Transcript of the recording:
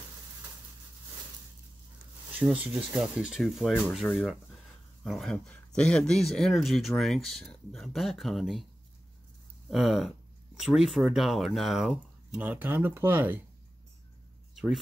She must have just got these two flavors, or either I don't have. They had these energy drinks. Back, honey. 3 for $1. No, not time to play. 3.